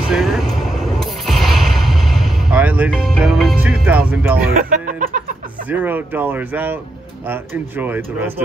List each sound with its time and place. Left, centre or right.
0.1 s a sound: centre
4.6 s music: right
5.7 s speech: centre